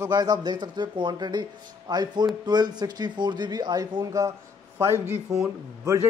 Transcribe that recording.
तो गाइस आप देख सकते हो quantity iPhone 12 64 GB iPhone का 5G phone budget.